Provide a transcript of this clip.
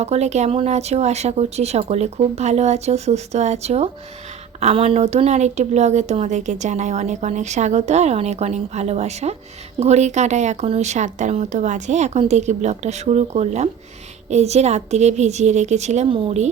সকলে কেমন আছো? আশা করছি সকলে খুব ভালো আছো, সুস্থ আছো। আমার নতুন আরেকটি ব্লগে তোমাদেরকে জানাই অনেক অনেক স্বাগত আর অনেক অনেক ভালোবাসা। ঘড়ির কাঁটায় এখন ওই 7টার মতো বাজে। এখন থেকে ব্লগটা শুরু করলাম। এই যে রাত্রিরে ভিজিয়ে রেখেছিলাম মৌরি।